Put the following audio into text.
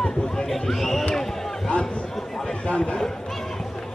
Sledeći Rac Aleksandar.